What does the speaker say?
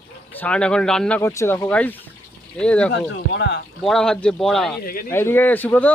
সায়ন এখন রান্না করছে, দেখো গাইস, এই দেখো বড়া ভাজছে, বড়া। এইদিকে সুব্রত।